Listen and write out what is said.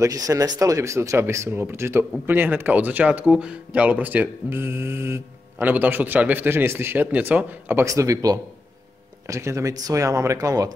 Takže se nestalo, že by se to třeba vysunulo, protože to úplně hnedka od začátku dělalo prostě bzzz, anebo tam šlo třeba 2 vteřiny slyšet něco a pak se to vyplo. A řekněte mi, co já mám reklamovat.